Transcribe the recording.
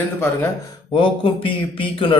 பாருங்க, ஓக்கும் பிக்கும்.